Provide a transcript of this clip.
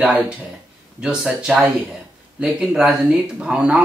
Right है, जो सच्चाई है। लेकिन राजनीति भावनाओं।